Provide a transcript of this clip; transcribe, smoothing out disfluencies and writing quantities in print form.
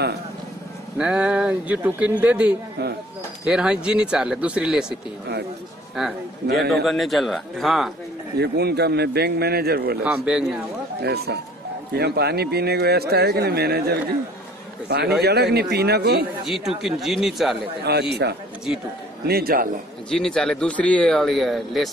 ने जी टोकन दे दी। फिर हाँ जी नहीं चाले, दूसरी ले थी। हाँ। ये टोकन नहीं चल रहा। हाँ। ये कौन का मैं बैंक मैनेजर बोले? हाँ, बैंक मैनेजर। ऐसा यहाँ पानी पीने की व्यवस्था है कि नहीं मैनेजर की? पानी चढ़े कि नहीं पीने को? जी टोकन जी नहीं चाले। अच्छा। जी टोकन नहीं चाले। जी नहीं चाले, दूसरी ले।